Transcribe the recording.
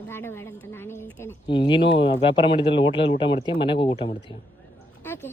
ಬೇಡ ಬೇಡ ಅಂತ ನಾನೇ ಹೇಳ್ತೇನೆ. ನೀನು ವ್ಯಾಪಾರ ಮಾಡಿದ್ರಲ್ಲಿ ಹೋಟ್ಲಲ್ಲಿ ಊಟ ಮಾಡ್ತೀಯ, ಮನೆಗೆ ಹೋಗಿ ಊಟ ಮಾಡ್ತೀಯ? ಯಾಕೆ?